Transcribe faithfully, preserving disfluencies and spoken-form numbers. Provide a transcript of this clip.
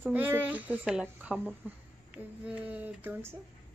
Está muy cerquita a la cámara. De dulce.